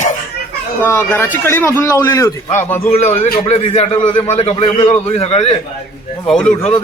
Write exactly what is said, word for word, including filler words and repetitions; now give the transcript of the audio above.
अं, घराची कडीमधून लावलेली होती. हा, मधुरले होते, कपडे तिथे अटकले होते. मला कपडे कपडे करत होतो मी सकाळचे. मग भाऊले उठवलं.